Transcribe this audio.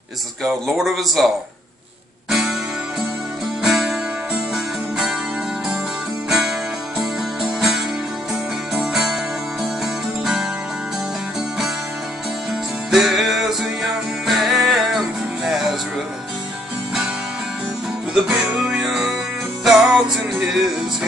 This is called Lord of Us All. There's a young man from Nazareth with a billion thoughts in his head.